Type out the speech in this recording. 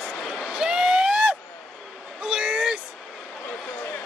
Elise!